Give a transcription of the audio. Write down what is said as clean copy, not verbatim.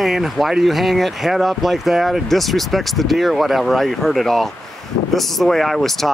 Why do you hang it head up like that? It disrespects the deer, whatever. I heard it all. This is the way I was taught.